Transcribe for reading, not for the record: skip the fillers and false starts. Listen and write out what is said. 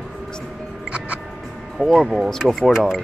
Horrible. Let's go $4.